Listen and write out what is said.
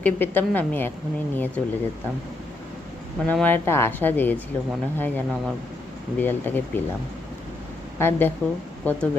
পেতাম না, আমি এখনই নিয়ে চলে যেতাম। মানে আমার একটা আশা জেগেছিলো, মনে হয় যেন আমার বিড়ালটাকে পেলাম। আর দেখো কত।